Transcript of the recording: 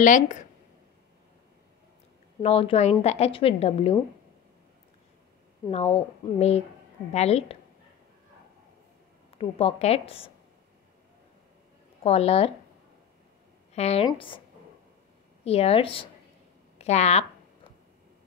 Leg. Now join the H with W. Now make belt, two pockets, collar, hands, ears, cap.